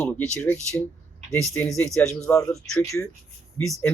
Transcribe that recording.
Geçirmek için desteğinize ihtiyacımız vardır. Çünkü biz